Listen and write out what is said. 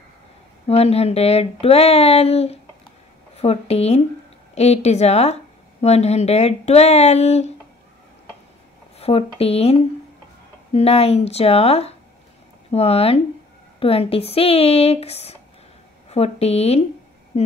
112. 14 8 जा 112. 14 9 जा 126. 14.